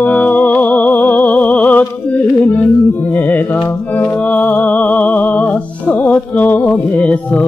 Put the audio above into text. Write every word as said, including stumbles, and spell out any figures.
뜨는 해가 서쪽에서.